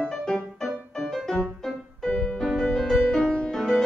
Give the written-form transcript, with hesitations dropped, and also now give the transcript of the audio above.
(no speech)